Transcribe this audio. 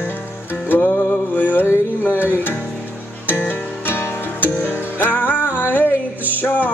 Lovely Lady May. I hate the shark.